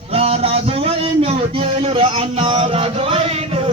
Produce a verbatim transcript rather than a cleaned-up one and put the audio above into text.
రా రాజువై నువ్వు ఏలురా అన్నా. రాజువై.